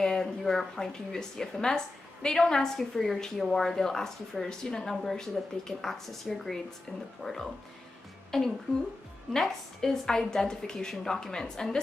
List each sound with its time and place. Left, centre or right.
0.0 s a woman's voice: centre
7.2 s speech: centre
8.3 s a woman's voice: centre